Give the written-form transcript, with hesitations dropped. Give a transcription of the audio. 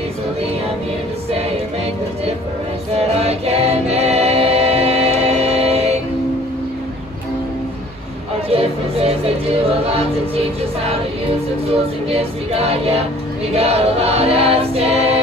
Easily, I'm here to stay and make the difference that I can make. Our differences, they do a lot to teach us how to use the tools and gifts we got, yeah, we got a lot at stake.